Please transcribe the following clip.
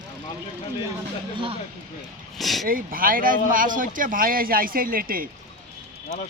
এই ভাইরাস মাছ হচ্ছে, ভাই আজ আইসেই লেটে।